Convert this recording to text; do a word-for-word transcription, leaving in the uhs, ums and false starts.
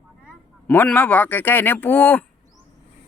มนต์มาบอกใกล้ๆเนี่ยปู